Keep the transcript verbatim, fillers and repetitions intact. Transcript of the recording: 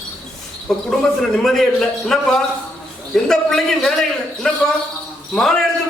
இப்போ குடும்பத்தில் நிம்மதியே இல்லை. என்னப்பா? எந்த பிள்ளைக்கும் வேலை இல்லை. என்னப்பா? மாலை எடுத்து.